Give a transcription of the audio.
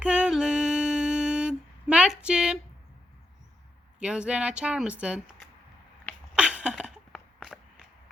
Kalın. Mert'ciğim. Gözlerini açar mısın?